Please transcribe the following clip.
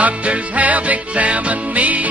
Doctors have examined me.